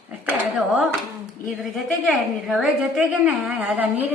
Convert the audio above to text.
ಅಷ್ಟೇ ಅದು. ಇದ್ರ ಜೊತೆಗೆ ರವೆ ಜೊತೆಗೇನೆ ಅದ ನೀರಿನ.